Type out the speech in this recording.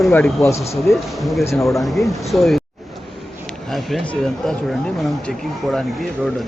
వాడికి పోవాల్సి వస్తుంది ఇమిగ్రేషన్ అవ్వడానికి. So hi friends, ఇదంతా చూడండి, మనం చెక్కింగ్ పోవడానికి రోడ్.